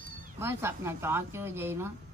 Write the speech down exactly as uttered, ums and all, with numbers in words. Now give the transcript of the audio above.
Mới sập nhà trọ chưa gì nữa.